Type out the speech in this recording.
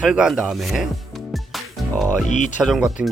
탈거한 다음에 이 차종 같은